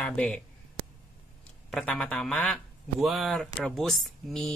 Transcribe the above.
Cabe. Pertama-tama, gue rebus mie.